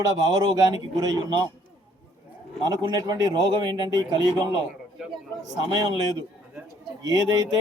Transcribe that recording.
కూడా భవరోగానికి గురై ఉన్నాం. మనకున్నటువంటి రోగం ఏంటంటే ఈ కలియుగంలో సమయం లేదు. ఏదైతే